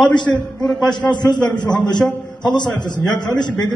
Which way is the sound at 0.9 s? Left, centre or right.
Left.